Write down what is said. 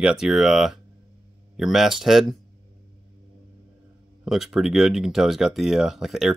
You got your masthead. Looks pretty good. You can tell he's got the like the air